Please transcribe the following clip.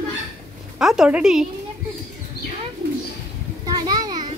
ആ തൊടടി. തൊടാനാ?